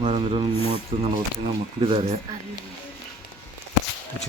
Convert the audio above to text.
ಅಂದ್ರೆ 30-40 ಜನ ಮಕ್ಕಳಿದ್ದಾರೆ.